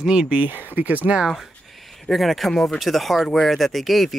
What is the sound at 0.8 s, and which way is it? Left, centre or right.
Speech, right.